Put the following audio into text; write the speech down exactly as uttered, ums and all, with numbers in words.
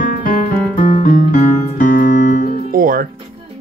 Or.